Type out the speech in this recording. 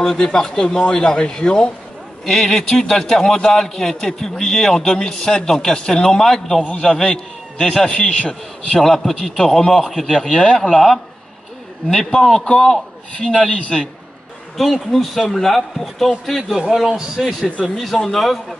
Le département et la région. Et l'étude d'Altermodal qui a été publiée en 2007 dans Castelnau-Mag, dont vous avez des affiches sur la petite remorque derrière, là, n'est pas encore finalisée. Donc nous sommes là pour tenter de relancer cette mise en œuvre.